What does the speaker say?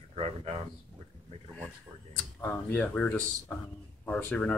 Driving down, looking to make it a one-score game. Yeah, we were just our receiver and I.